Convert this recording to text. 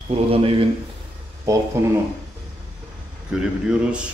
Buradan evin balkonunu görebiliyoruz.